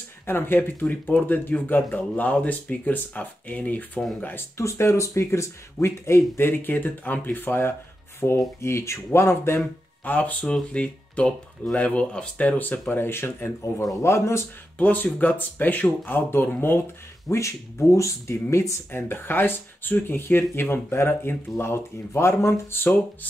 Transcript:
And I'm happy to report that you've got the loudest speakers of any phone, guys. Two stereo speakers with a dedicated amplifier for each one of them. Absolutely top level of stereo separation and overall loudness. Plus you've got special outdoor mode, which boosts the mids and the highs so you can hear even better in loud environment. So